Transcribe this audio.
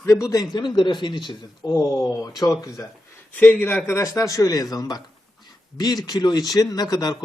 Ve bu denklemin grafiğini çizin. Oo, çok güzel. Sevgili arkadaşlar, şöyle yazalım bak. 1 kilo için ne kadar